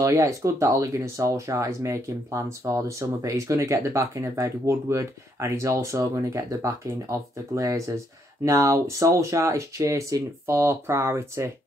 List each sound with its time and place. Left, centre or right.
0.0 s speech: right